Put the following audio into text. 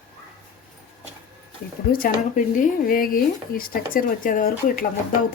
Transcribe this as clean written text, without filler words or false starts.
ఇప్పుడు శనగపిండి వేగి ఈ స్ట్రక్చర్ వచ్చేది వరకు ఇట్లా ముద్ద అవుతుంది.